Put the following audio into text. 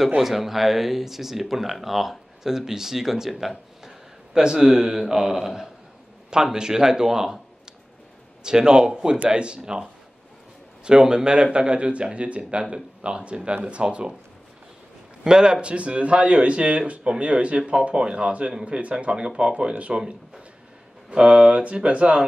个过程还其实也不难啊，甚至比 C 更简单。但是怕你们学太多哈，前后混在一起啊，所以我们 MATLAB 大概就讲一些简单的操作。MATLAB 其实它也有一些，我们也有一些 PowerPoint 哈，所以你们可以参考那个 PowerPoint 的说明。基本上。